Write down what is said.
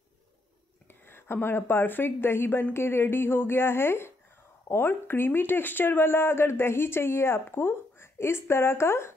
हमारा परफेक्ट दही बन के रेडी हो गया है। और क्रीमी टेक्सचर वाला अगर दही चाहिए आपको, इस तरह का।